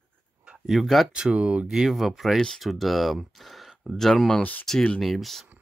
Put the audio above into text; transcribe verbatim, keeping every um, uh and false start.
You got to give a praise to the German steel nibs.